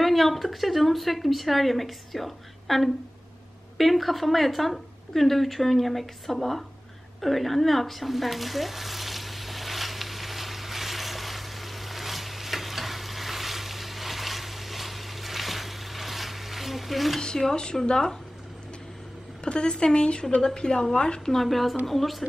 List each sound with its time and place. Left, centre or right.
0.0 s a woman's voice: centre
7.2 s a sound: centre
17.5 s speech: left
19.4 s a woman's voice: left
21.3 s a woman's voice: centre